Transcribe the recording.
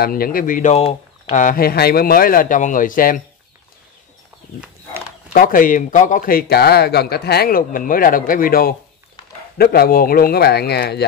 Những cái video hay hay mới mới lên cho mọi người xem. Có khi cả gần cả tháng luôn mình mới ra được một cái video, rất là buồn luôn các bạn à.